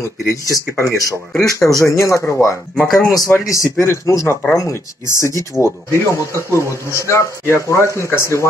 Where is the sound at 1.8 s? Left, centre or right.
Left.